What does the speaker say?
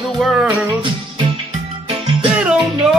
The world. They don't know.